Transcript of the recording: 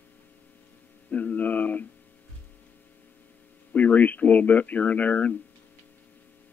And we raced a little bit here and there, and